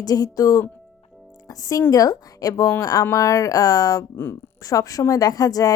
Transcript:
যেহেতু সিঙ্গেল এবং আমার সবসময় দেখা যায়।